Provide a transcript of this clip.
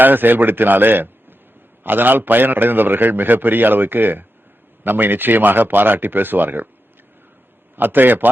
செயல்படுத்தினாலே அதனால் பயனடைந்தவர்கள் மிகப்பெரிய அளவுக்கு நம்மை நிச்சயமாக பாராட்டி பேசுவார்கள். அத்தகைய.